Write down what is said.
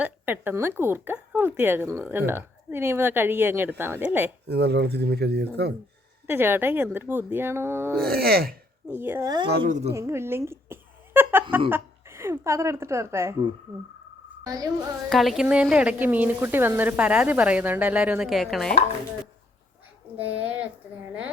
പെട്ടെന്ന് കൂർക്ക വൃത്തിയാകുന്നത് കണ്ടോ? ഇതിനി കഴുകി അങ്ങ് എടുത്താൽ മതി അല്ലേ? ഇത് നല്ലോണം തിരുമ്മി കഴുകിയെടുത്താൽ മതി. ഇത് ചേട്ടായിക്ക് എന്തൊരു ബുദ്ധിയാണോ. അയ്യോ, പാത്രം എടുത്തിട്ടോ. എങ്ങും ഇല്ലെങ്കിൽ പാത്രം എടുത്തിട്ട് വരട്ടെ. കളിക്കുന്നതിന്റെ ഇടയ്ക്ക് മീനുക്കുട്ടി വന്നൊരു പരാതി പറയുന്നുണ്ട്, എല്ലാവരും ഒന്ന് കേൾക്കണേ. 7 എത്രയാണ്?